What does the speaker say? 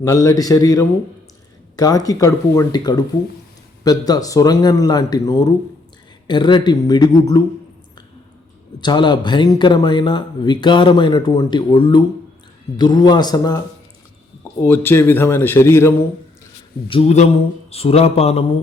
నల్లటి శరీరము, కాకి కడుపు వంటి కడుపు, పెద్ద సొరంగం లాంటి నోరు, ఎర్రటి మిడిగుడ్లు, చాలా భయంకరమైన వికారమైనటువంటి ఒళ్ళు, దుర్వాసన వచ్చే విధమైన శరీరము, జూదము, సురాపానము.